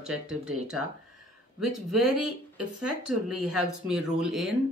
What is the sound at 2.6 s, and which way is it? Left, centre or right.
Speech, right.